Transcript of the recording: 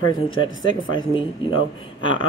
Person who tried to sacrifice me, you know, I